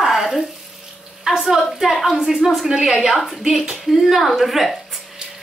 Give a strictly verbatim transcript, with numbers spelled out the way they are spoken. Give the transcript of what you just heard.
Här. Alltså där ansiktsmasken har legat, det är knallrött.